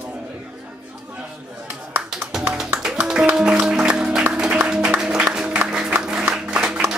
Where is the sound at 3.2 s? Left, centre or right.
Centre.